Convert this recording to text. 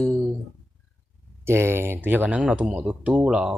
Ces tus yawg Kos Neeb no tus muam tus tub los.